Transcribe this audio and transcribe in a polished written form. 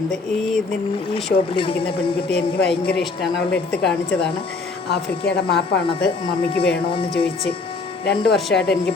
ഈ ഷോപ്പിലിരിക്കുന്ന പെൺകുട്ടിയെ എനിക്ക് ഭയങ്കര ഇഷ്ടമാണ്. അവളെടുത്ത് കാണിച്ചതാണ്. ആഫ്രിക്കയുടെ മാപ്പാണത്. മമ്മിക്ക് വേണമെന്ന് ചോദിച്ച് 2 വർഷമായിട്ട് എനിക്ക്.